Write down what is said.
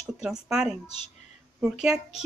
Transparente, porque aqui.